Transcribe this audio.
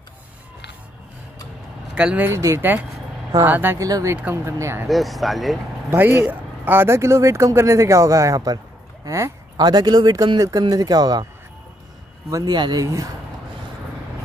कल मेरी डेट है। हाँ। आधा किलो वेट कम करने आया। साले भाई, आधा किलो वेट कम करने से क्या होगा यहाँ पर? हैं? आधा किलो वेट कम करने से क्या होगा? बंदी आ जाएगी।